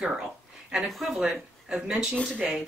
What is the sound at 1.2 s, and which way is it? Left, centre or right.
Speech, centre.